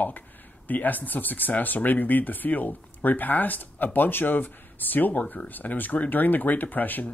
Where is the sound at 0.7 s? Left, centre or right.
Left.